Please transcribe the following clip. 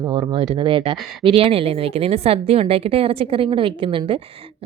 ഓർമ്മ വരുന്നത് കേട്ടാ. ബിരിയാണി അല്ലേ ഇന്ന് വെക്കുന്നത്. ഇന്ന് സദ്യ ഉണ്ടാക്കിയിട്ട് ഇറച്ചിക്കറിയും കൂടെ വെക്കുന്നുണ്ട്.